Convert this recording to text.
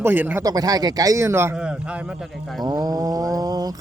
บ่เห็น เขาต้องไปถ่ายไกลๆ นั่นวะ เออ ถ่ายมาจากไกลๆ อ๋อ